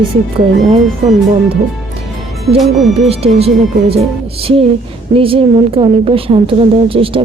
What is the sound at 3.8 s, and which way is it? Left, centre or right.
A woman's voice, right.